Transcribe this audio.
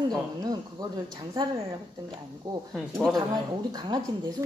경우는 그거를 장사를 하려고 했던 게 아니고 좋아서 그냥. 우리 강아지는 내 손.